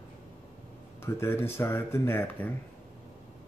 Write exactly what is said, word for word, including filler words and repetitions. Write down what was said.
Put that inside the napkin.